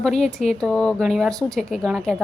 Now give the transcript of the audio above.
ભરીએ છીએ તો ઘણીવાર શું છે કે ઘણા કહેતા.